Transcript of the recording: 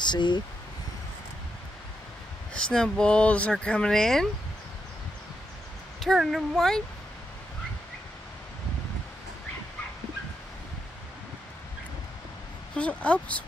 See, snowballs are coming in, turning white. Oops.